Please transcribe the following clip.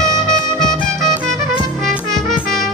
(no speech)